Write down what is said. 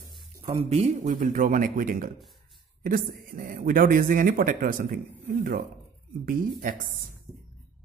From B we will draw one acute angle. It is without using any protractor or something. We will draw BX.